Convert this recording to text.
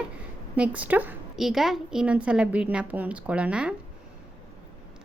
Next ಈಗ ಇನ್ನೊಂದು ಸಲ ಬೀಡನ್ನ ಪೋಣಿಸ್ಕೊಳ್ಳೋಣ.